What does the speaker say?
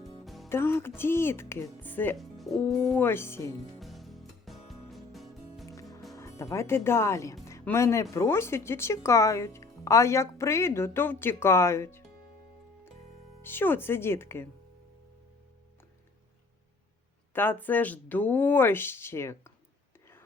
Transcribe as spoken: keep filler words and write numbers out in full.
Так, дітки, це осінь. Давайте далі. Мене просять і чекають, а як прийду, то втікають. Що це, дітки? Та це ж дощик.